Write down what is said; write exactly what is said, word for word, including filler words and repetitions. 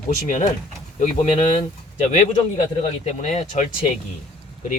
보시면은 여기 보면은 이제 외부 전기가 들어가기 때문에 절체기, 그리고